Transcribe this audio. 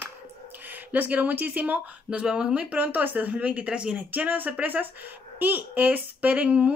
Los quiero muchísimo. Nos vemos muy pronto. Este 2023 viene lleno de sorpresas y esperen.